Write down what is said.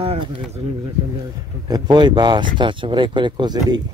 E poi basta, ci avrei quelle cose lì.